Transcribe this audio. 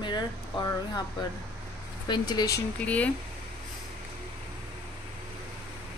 Mirror और यहाँ पर वेंटिलेशन के लिए।